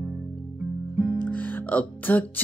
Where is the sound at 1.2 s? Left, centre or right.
Left.